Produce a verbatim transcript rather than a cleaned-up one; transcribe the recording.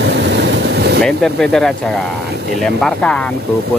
Pelintir-pelintir aja kan, dilemparkan bubut.